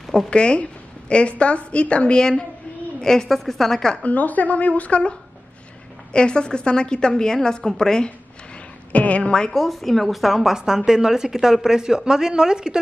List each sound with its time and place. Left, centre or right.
0.3 s a woman's voice: left
3.9 s a woman's voice: left
6.1 s a woman's voice: centre
8.9 s a woman's voice: left
9.3 s a woman's voice: centre